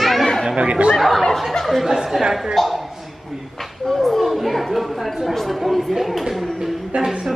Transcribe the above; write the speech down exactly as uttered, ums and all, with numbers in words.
I'm gonna get